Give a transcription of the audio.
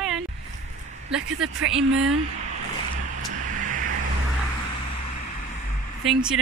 Look at the pretty moon. Things you